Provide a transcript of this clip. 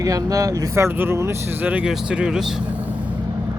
Yanında lüfer durumunu sizlere gösteriyoruz.